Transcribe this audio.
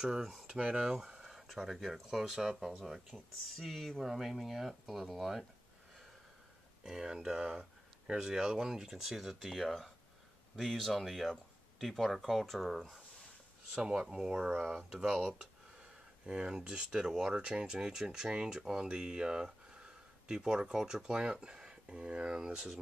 Tomato. Try to get a close up, although I can't see where I'm aiming at below the light. And here's the other one. You can see that the leaves on the deepwater culture are somewhat more developed. And just did a water change and nutrient change on the deepwater culture plant. And this is